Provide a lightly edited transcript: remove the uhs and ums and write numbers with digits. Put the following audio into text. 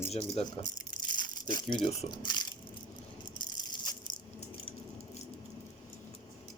Diyeceğim bir dakika. Tepki videosu.